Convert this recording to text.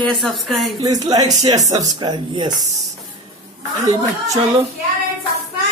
Subscribe. Please like, share, subscribe. Yes. এইবার চলো।